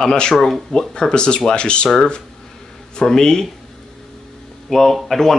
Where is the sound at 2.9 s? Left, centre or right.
Centre.